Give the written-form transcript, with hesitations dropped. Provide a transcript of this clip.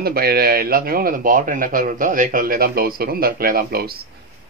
இந்த எல்லாத்துலேயுமே அந்த பார்டர் என்ன கலர் வருதோ அதே கலர்லேயே தான் ப்ளவுஸ் வரும். இந்த கலர்லேயே தான் ப்ளவுஸ்.